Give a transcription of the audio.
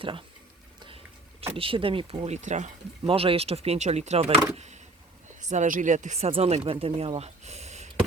Czyli 7,5 litra. Może jeszcze w 5-litrowej. Zależy, ile tych sadzonek będę miała.